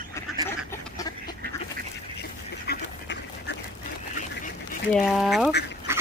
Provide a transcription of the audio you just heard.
เดี๋ยว